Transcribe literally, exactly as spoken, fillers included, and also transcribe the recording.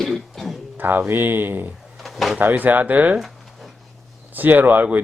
다윗. 그리고 다윗의 아들 지혜로 알고.